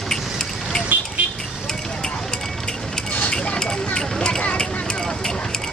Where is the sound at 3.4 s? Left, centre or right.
Centre.